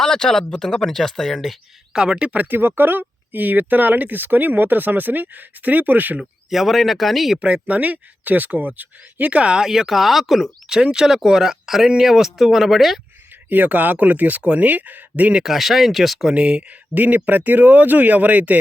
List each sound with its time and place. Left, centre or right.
0.0 s speech: centre
1.9 s speech: centre
2.3 s speech: right
2.6 s speech: right
6.5 s speech: centre
7.3 s speech: right
9.6 s speech: centre
10.9 s speech: centre
13.5 s speech: right
15.4 s speech: centre
16.3 s speech: right
16.9 s speech: right